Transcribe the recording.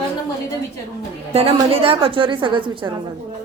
त्यांना मलिदा, कचोरी सगळंच विचारून घाल.